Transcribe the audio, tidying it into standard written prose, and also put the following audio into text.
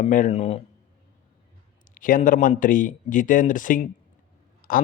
సమ్మేళనం కేంద్ర మంత్రి జితేంద్ర సింగ్.